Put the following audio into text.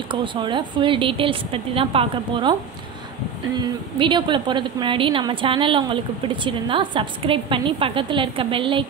கோர்ஸோட full details பற்றி தான் பார்க்க போகிறோம். வீடியோக்குள்ளே போகிறதுக்கு முன்னாடி நம்ம சேனல் உங்களுக்கு பிடிச்சிருந்தா சப்ஸ்கிரைப் பண்ணி பக்கத்தில் இருக்க பெல்.